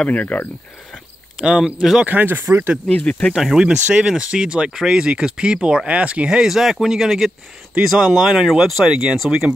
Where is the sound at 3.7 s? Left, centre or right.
Right.